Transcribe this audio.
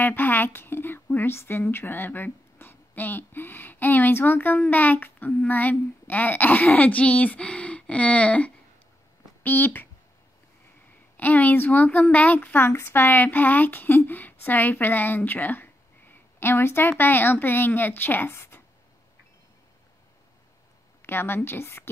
Pack. Worst intro ever. Dang. Anyways, welcome back, my... Jeez. Beep. Anyways, welcome back, Foxfire Pack. Sorry for that intro. And we'll start by opening a chest. Got a bunch of